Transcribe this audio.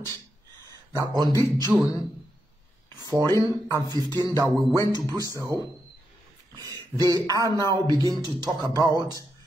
That on this June 14 and 15 that we went to Brussels, they are now beginning to talk about.